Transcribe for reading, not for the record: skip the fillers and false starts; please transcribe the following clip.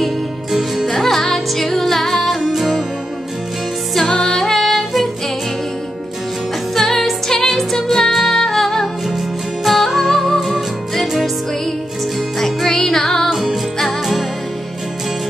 The hot July moon saw everything. My first taste of love, oh, bittersweet, like rain on the vine.